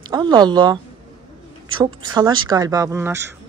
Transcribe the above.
Allah Allah. Çok salaş galiba bunlar.